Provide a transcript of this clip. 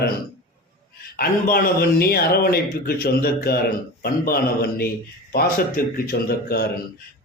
அன்பானவன் நீ அரவணைப்புக்கு சொந்தக்காரன், பண்பானவன் நீ பாசத்திற்கு சொந்தக்காரன்.